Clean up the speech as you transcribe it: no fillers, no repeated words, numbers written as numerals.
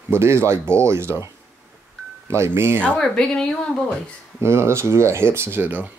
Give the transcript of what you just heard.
But these like boys though. Like men. I wear bigger than you on boys. You know, that's because you got hips and shit though.